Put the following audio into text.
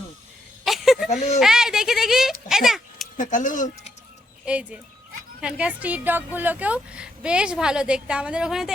এই দেখি দেখি, এই না। কালু। এই যে এখানকার স্ট্রিট ডগগুলোকেও বেশ ভালো দেখতে। আমাদের ওখানে তো।